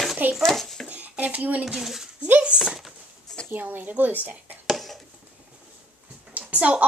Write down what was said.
paper. And if you want to do this, you'll need a glue stick. So